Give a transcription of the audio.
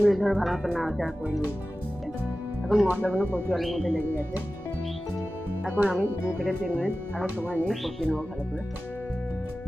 Minute ধরে ভালো মতো নাড়াচাড়া করে নিয়েছি। এখন মশলাগুলো কচু আলুর মধ্যে লেগে গেছে। এখন আমি 2 থেকে 3 মিনিট আরও সময় নিয়ে কষিয়ে নেবো ভালো করে।